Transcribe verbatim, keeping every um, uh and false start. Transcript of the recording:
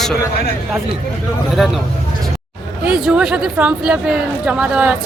এই Yuvasathi form fill আপের জমা দেওয়া আছে।